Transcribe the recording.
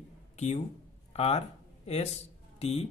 Q, R, S, T.